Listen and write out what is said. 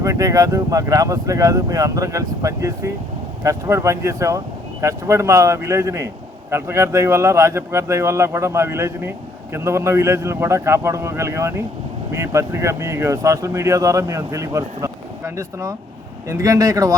డిపార్ట్మెంటే కాదు, మా గ్రామస్తులే కాదు, మేము అందరం కలిసి పనిచేసి కష్టపడి పనిచేసాము. కష్టపడి మా విలేజ్ని కలెక్టర్ గారి దయ వల్ల, రాజప్ప గారి దయ వల్ల కూడా మా విలేజ్ని, కింద ఉన్న విలేజ్ని కూడా కాపాడుకోగలిగామని మీ పత్రిక, మీ సోషల్ మీడియా ద్వారా మేము తెలియపరుస్తున్నాం. ఖండిస్తున్నాం. ఎందుకంటే ఇక్కడ.